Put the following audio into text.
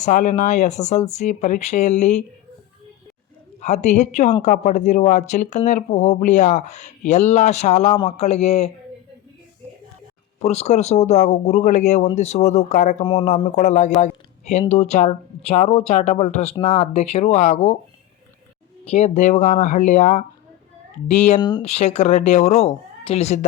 ಸಾಲಿನ ಎಸ್ಎಸ್ಎಲ್ಸಿ ಪರೀಕ್ಷೆಯಲ್ಲಿ ಅತಿ ಹೆಚ್ಚು ಅಂಕ ಪಡೆದಿರುವ ಚಿಲಕಲನೇರ್ಪು ಹೋಬಳಿಯ ಎಲ್ಲ ಶಾಲಾ ಮಕ್ಕಳಿಗೆ ಪುರಸ್ಕರಿಸುವುದು ಹಾಗೂ ಗುರುಗಳಿಗೆ ವಂದಿಸುವುದು ಕಾರ್ಯಕ್ರಮವನ್ನು ಹಮ್ಮಿಕೊಳ್ಳಲಾಗಿದೆ ಎಂದು ಚಾರು ಚಾರಿಟಬಲ್ ಟ್ರಸ್ಟ್ನ ಅಧ್ಯಕ್ಷರು ಹಾಗೂ ಕೆ ದೇವಗಾನಹಳ್ಳಿಯ ಡಿಎನ್ ಶೇಖರ್ ರೆಡ್ಡಿ ಅವರು ತಿಳಿಸಿದ್ದಾರೆ.